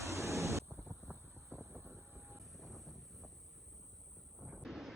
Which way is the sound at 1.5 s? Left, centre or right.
Centre.